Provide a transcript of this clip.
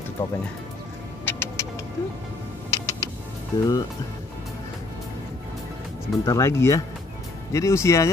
Itu topengnya. Tuh. Sebentar lagi ya. Jadi usianya